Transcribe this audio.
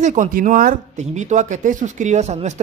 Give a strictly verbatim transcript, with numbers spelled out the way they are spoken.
De continuar, te invito a que te suscribas a nuestro